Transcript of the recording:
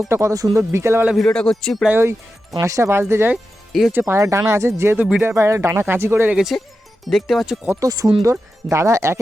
কত সুন্দর। বিকালবেলা ভিডিওটা করছি, প্রায় ওই 5টা বাজতে যায়। এই হচ্ছে পায়রার ডানা আছে, যেহেতু বিডার পায়রার ডানা কাঁচি করে রেখেছে, দেখতে পাচ্ছ কত সুন্দর। দাদা এক।